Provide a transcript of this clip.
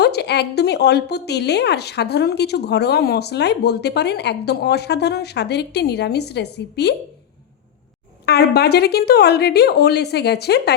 একদমই অল্প তেলে আর সাধারণ কিছু ঘরোয়া মশলায় বলতে পারেন একদম অসাধারণ স্বাদের একটি নিরামিষ রেসিপি। আর বাজারে কিন্তু অলরেডি ওল এসে গেছে, তাই।